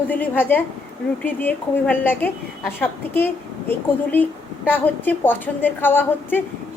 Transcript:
কুদুলি ভাজা রুটি দিয়ে খুবই ভালো লাগে। আর সবথেকে এই কুদুলিটা হচ্ছে পছন্দের খাওয়া হচ্ছে।